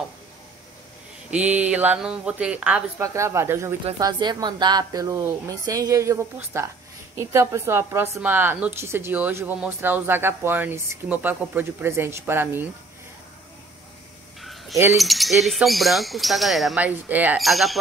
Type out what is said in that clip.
E lá não vou ter aves pra gravar. Daí o João Vitor vai fazer, mandar pelo Messenger e eu vou postar. Então, pessoal, a próxima notícia de hoje eu vou mostrar os agapornis que meu pai comprou de presente para mim. Eles são brancos, tá, galera? Mas